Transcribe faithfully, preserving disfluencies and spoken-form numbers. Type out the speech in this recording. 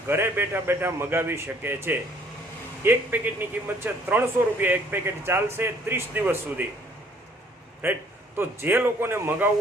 ઘરે બેઠા બેઠા મગાવી શકે છે. એક પેકેટની કિંમત છે ત્રણસો રૂપિયા. એક પેકેટ ચાલશે ત્રીસ દિવસ સુધી, રાઈટ? તો જે લોકોને મગાવવું.